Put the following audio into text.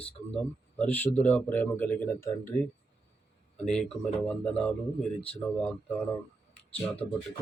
చేసుకుందాం. పరిశుద్ధుడా, ప్రేమ కలిగిన తండ్రి, అనేకమైన వందనాలు. మీరు ఇచ్చిన వాగ్దానం చేతపట్టుకు.